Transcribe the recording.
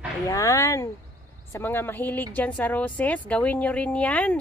Ayan. Sa mga mahilig dyan sa roses, gawin nyo rin yan.